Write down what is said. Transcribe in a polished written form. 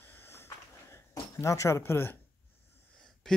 And I'll try to put a